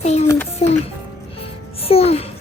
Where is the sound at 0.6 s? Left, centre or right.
Left.